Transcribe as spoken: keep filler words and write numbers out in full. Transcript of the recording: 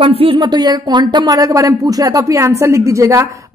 Confuse मत होइएगा, quantum model के बारे में पूछ रहा है तो आप ये आंसर लिख दीजिएगा।